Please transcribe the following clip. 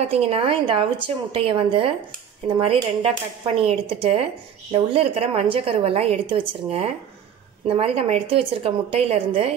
பார்த்தீங்கன்னா இந்த அவிச்ச முட்டையை வந்து இந்த மாதிரி ரெண்டாக கட் பண்ணி எடுத்துட்டு இந்த உள்ளே இருக்கிற மஞ்சள் கருவெல்லாம் எடுத்து வச்சுருங்க. இந்த மாதிரி நம்ம எடுத்து வச்சுருக்க முட்டையிலேருந்து.